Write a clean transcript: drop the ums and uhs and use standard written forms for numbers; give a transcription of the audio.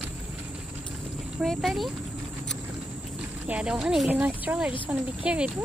Right, buddy? Yeah, I don't want to be in my stroller. I just want to be carried.